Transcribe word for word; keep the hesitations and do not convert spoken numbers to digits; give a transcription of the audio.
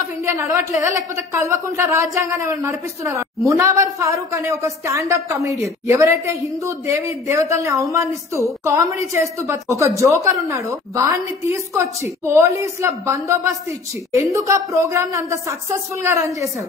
Of India నడవట్లేదా, లేకపోతే కల్వకుంట్ల రాజ్యాంగాన్ని ఏమైనా నడిపిస్తున్నారా? మునావర్ ఫారూక్ అనే ఒక stand up comedian ఎవరైతే హిందూ దేవి దేవతల్ని అవమానిస్తూ కామెడీ చేస్తూ ఒక జోకర్ ఉన్నాడో వాణ్ణి తీసుకొచ్చి పోలీసుల బందోబస్తు ఇచ్చి ఎందుకు ఆ ప్రోగ్రామ్ ని అంత సక్సెస్ఫుల్ గా రన్ చేశారు?